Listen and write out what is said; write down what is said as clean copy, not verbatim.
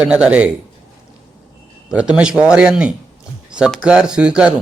करण्यात आले आहे. प्रथमेश पवार यांनी सत्कार स्वीकारून.